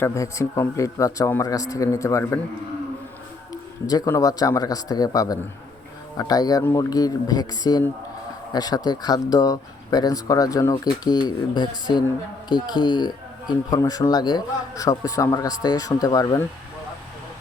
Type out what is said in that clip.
Vaccine complete বাচ্চাও আমার কাছ থেকে নিতে পারবেন। যে কোনো বাচ্চা আমার কাছ থেকে পাবেন। আর টাইগার মুরগির ভ্যাকসিন, এর সাথে খাদ্য প্যারেন্টস করার জন্য কী কী ভ্যাকসিন, কী কী ইনফরমেশন লাগে, সব কিছু আমার কাছ থেকে শুনতে পারবেন।